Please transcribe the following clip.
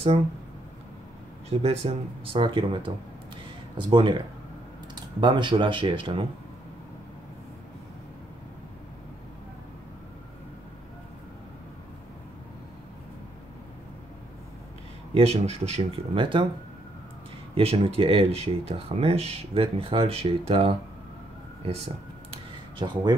10, שזה בעצם 10 קילומטר. אז בואו נראה. במשולש שיש לנו, יש לנו 30 קילומטר, יש לנו את יעל שהייתה 5 ואת מיכל שהייתה 10. כשאנחנו רואים